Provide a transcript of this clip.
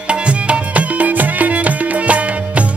(no speech)